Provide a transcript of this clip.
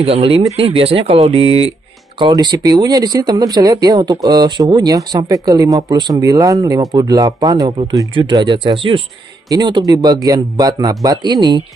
Nggak ngelimit nih. Biasanya kalau di CPU-nya di sini teman-teman bisa lihat ya untuk suhunya sampai ke 59, 58, 57 derajat Celcius. Ini untuk di bagian bat. Nah, bat ini